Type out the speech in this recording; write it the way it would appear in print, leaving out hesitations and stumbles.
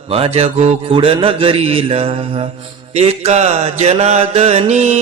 माझ्या गोकुळ नगरीला. एका जनार्दनी.